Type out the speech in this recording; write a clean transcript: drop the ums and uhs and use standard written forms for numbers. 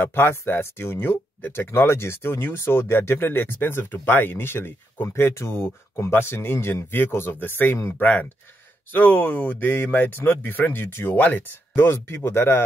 Parts that are still new, the technology is still new, so they are definitely expensive to buy initially compared to combustion engine vehicles of the same brand. So they might not be friendly to your wallet. Those people that are